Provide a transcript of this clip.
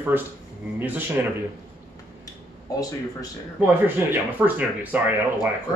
First musician interview. Also your first interview. Well, my first interview. Yeah, my first interview. Sorry, I don't know why I